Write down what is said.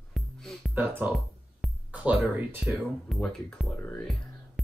That's all cluttery too. Wicked cluttery.